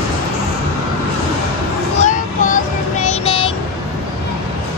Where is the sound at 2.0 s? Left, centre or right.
Left.